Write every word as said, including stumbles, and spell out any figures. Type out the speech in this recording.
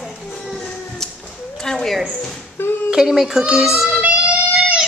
Kind of weird. Katie made cookies.